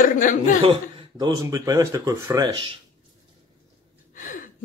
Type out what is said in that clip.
Жирным, да. Но должен быть, понимаешь, такой фреш.